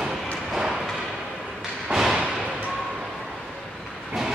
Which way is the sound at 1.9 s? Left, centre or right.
Centre.